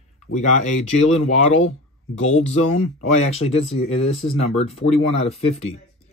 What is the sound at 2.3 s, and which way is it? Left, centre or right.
Speech, left.